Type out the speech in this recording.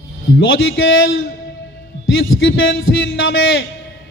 Logical ডিসক্রিপেন্সির নামে।